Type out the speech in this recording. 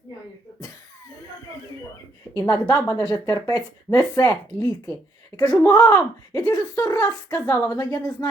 Іногда в мене вже терпець несе ліки. Я кажу: "Мам, я тобі вже сто раз сказала", вона: "Я не знаю".